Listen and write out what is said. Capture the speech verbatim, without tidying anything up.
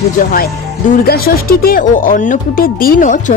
পুজো হয়। দুর্গা ষষ্ঠীতে ও অন্নকূটের দিনও।